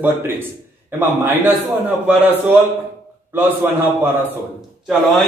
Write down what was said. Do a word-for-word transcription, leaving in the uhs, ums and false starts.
બત્રીસ. એમાં minus one half વાળા સોળ, plus one half વાળા સોળ. ચાલો.